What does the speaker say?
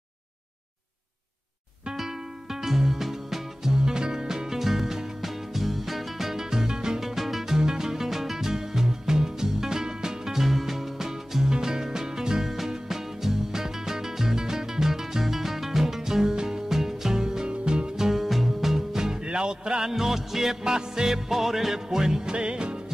La otra noche pasé por el puente.